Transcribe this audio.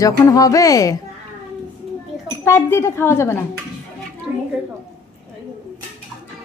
যখন হবে পাইপ দিয়ে এটা খাওয়া যাবে না।